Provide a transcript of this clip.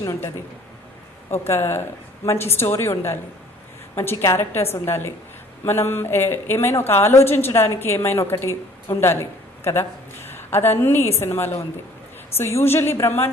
ఉంటుంది, ఒక మంచి స్టోరీ ఉండాలి, మంచి క్యారెక్టర్స్ ఉండాలి, మనం ఏమైనా ఒక ఆలోచించడానికి ఏమైనా ఒకటి ఉండాలి కదా. అదన్నీ ఈ సినిమాలో ఉంది. సో యూజువల్లీ బ్రహ్మాండ.